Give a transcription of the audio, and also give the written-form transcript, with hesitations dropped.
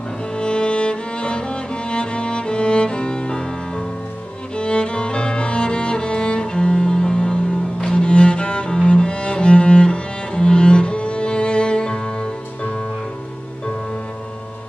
(no speech)